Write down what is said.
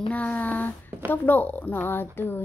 Tốc độ nó từ.